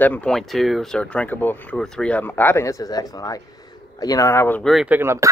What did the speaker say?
7.2, so drinkable, 2 or 3 of them. I think this is excellent. And I was really picking up.